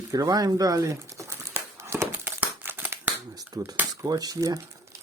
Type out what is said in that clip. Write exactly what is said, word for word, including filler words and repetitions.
Відкриваємо далі. Ось тут скотч є.